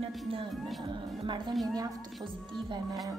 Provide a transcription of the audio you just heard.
Në marrëdhënie mjaft pozitive me.